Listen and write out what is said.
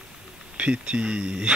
Piti.